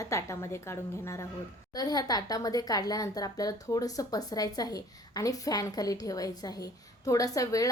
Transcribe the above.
ताटामध्ये काढून घेणार आहोत. तर ह्या ताटामध्ये काढल्यानंतर आपल्याला थोडंसं पसरायचं आहे आणि फॅनखाली ठेवायचं आहे. थोडासा वेळ.